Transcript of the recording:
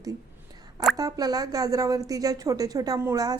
आता आपल्याला गाजरावरती ज्या छोट्या छोट्या मुळा.